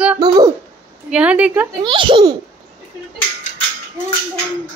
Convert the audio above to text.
बाबू। यहाँ देखो।